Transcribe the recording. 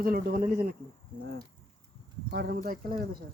লড্ডু বানাইলিছে নাকি? না। পাহাড়ের মধ্যে একলা গেছে।